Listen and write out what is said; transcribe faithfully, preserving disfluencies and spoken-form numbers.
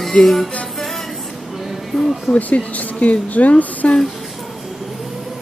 Девять. Ну, классические джинсы.